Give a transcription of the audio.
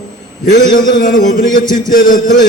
ಹೇಳಿಲ್ಲ ಅಂದ್ರೆ ನನಗೆ ಒಬ್ಬನಿಗೆ ಚಿಂತೆ ಇದೆ ಅಂತ.